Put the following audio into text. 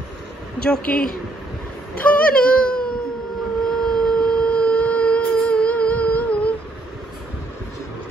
जो कि थोलू।